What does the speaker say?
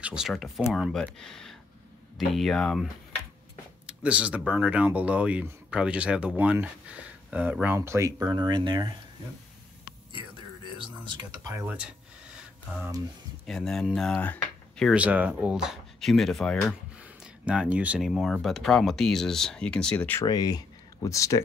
Will start to form, but this is the burner down below. You probably just have the one round plate burner in there. Yep. Yeah, there it is. And then it's got the pilot. And then here's a old humidifier, not in use anymore. But the problem with these is you can see the tray would stick.